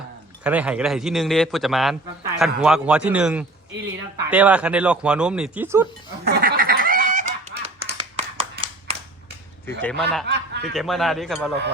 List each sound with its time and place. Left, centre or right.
0.4 s a man's voice: centre
6.2 s goose: right
9.6 s a man's voice: centre
10.2 s snicker: right
10.8 s a man's voice: centre